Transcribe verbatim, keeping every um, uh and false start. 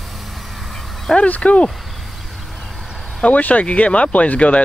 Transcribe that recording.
That is cool. I wish I could get my planes to go that